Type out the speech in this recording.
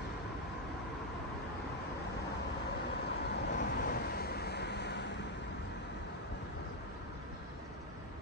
(no speech)